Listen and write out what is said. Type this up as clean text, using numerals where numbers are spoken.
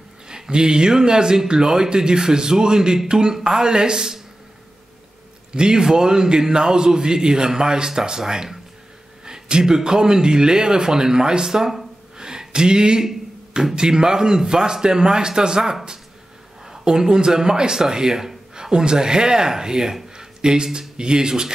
Die Jünger sind Leute, die versuchen, die tun alles, die wollen genauso wie ihre Meister sein. Die bekommen die Lehre von dem Meister, die machen, was der Meister sagt. Und unser Meister hier, unser Herr hier, ist Jesus.